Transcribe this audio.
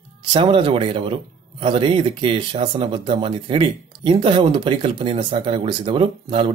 ಚಾಮರಾಜ ಒಡೆಯರವರು. ಆದರೆ ಇದಕ್ಕೆ ಶಾಸನಬದ್ಧ ಮಾನ್ಯತೆ ನೀಡಿ ಇಂತಹ ಒಂದು ಪರಿಕಲ್ಪನೆಯನ್ನು ಸಾಕಾರಗೊಳಿಸಿದವರು ನಾಲ್ವಡಿ.